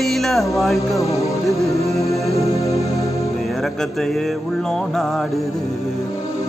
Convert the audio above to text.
வாழ்க்கை ஓடுது, இறக்கத்தையே உள்ளோம் நாடுது.